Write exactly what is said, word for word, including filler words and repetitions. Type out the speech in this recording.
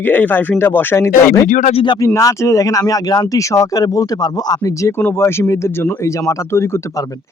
এই পাইপিংটা বসায় নিতে হবে। এই ভিডিওটা যদি আপনি না টেনে দেখেন, আমি গ্যারান্টি সহকারে বলতে পারবো আপনি যে কোনো বয়সী মেয়েদের জন্য এই জামাটা তৈরি করতে পারবেন।